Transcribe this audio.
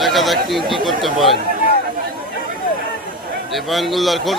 দেখা যাক তিনি কি করতে পারেন। দীপায়ন গোল্লার।